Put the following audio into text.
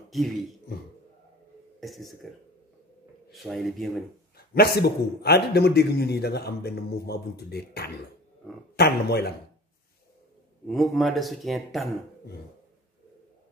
TV. Est-ce que sa kër, soyez les bienvenus. Merci beaucoup Adi. Dama dégg ñu nii da nga am benn mouvement bu ñu tuddee Tànn. Tànn mooy lan? Mouvement de soutien Tànn.